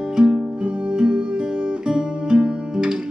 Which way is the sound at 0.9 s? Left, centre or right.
Right.